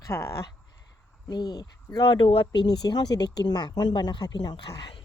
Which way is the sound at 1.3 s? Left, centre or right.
Left.